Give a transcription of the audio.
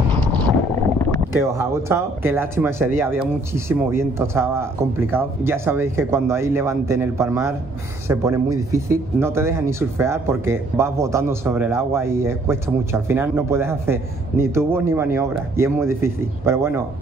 Que os ha gustado. Qué lástima ese día, había muchísimo viento, estaba complicado. Ya sabéis que cuando hay levante en el Palmar se pone muy difícil, no te dejan ni surfear porque vas botando sobre el agua y cuesta mucho. Al final no puedes hacer ni tubos ni maniobras y es muy difícil. Pero bueno,